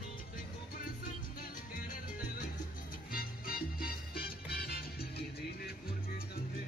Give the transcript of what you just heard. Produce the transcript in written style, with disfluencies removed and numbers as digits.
Tengo presente el quererte ver. Y dime por qué tan.